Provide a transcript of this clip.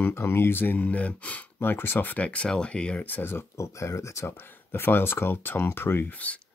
I'm using Microsoft Excel here. It says up there at the top. The file's called Tom Proofs.